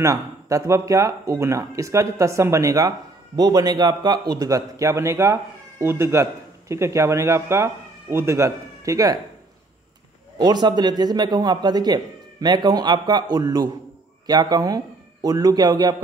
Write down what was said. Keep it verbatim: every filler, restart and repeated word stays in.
तद्भव क्या? उगना। इसका जो तत्सम बनेगा वो बनेगा आपका उद्गत। क्या बनेगा? उद्गत, ठीक है। क्या बनेगा आपका? उद्गत, ठीक है। और शब्द लेते हैं, जैसे मैं कहूँ आपका, देखिए मैं कहूँ आपका उल्लू, क्या कहूँ? उल्लू क्या हो गया आपका?